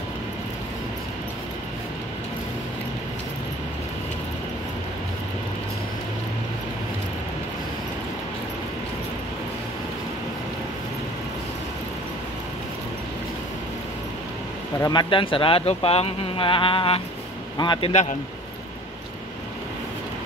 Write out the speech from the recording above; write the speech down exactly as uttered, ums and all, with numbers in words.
Ramadan, sarado pa ang uh, mga tindahan.